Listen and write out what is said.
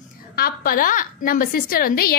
அப்பதான் நம்ம சிஸ்டர் வந்து